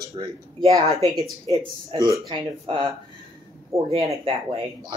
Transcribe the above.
Great. Yeah, I think it's kind of organic that way.